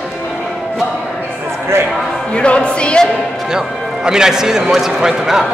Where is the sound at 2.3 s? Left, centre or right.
Left.